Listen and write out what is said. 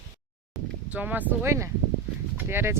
ચોમાસું હોય ને ત્યારે જ.